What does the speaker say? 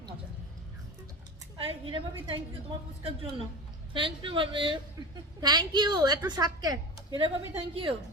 মজা। এই হীরা ভাবি, thank you তোমার ফুচকার জন্য। Thank you ভাবি। Thank you. একটু সাতকে। হীরা ভাবি, thank you.